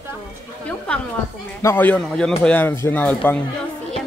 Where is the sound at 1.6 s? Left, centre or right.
Centre.